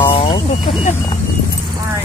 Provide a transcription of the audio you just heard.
All right.